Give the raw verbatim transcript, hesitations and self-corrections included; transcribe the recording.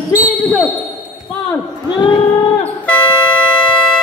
Four.